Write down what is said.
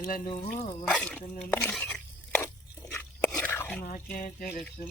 నువ్వు నాకే తెలుసు.